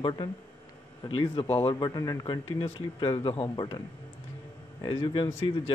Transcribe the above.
Button, release the power button and continuously press the home button. As you can see, the